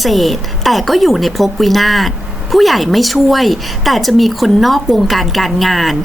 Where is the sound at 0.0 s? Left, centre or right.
Centre.